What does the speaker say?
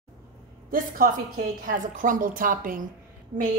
This coffee cake has a crumble topping made